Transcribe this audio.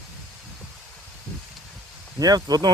Ні, в одного.